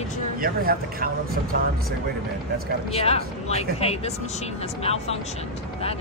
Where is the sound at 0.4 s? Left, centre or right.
Right.